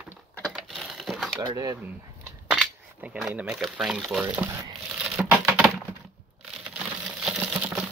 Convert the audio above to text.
Get started, and I think I need to make a frame for it.